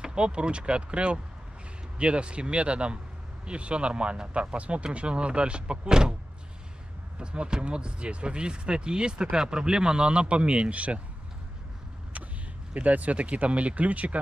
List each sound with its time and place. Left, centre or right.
0.0 s speech: right
7.2 s speech: right
12.7 s speech: right